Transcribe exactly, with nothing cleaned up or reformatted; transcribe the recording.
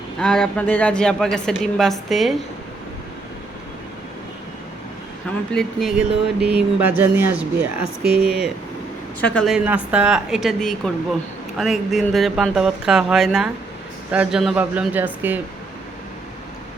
আর আপনাদের রাজি আপা গেছে ডিম বাছতে, আমার প্লেট নিয়ে গেল, ডিম ভাজা নিয়ে আসবে। আজকে সকালে নাস্তা এটা দিয়েই করব। অনেক দিন ধরে পান্তা ভাত খাওয়া হয় না, তার জন্য ভাবলাম যে আজকে।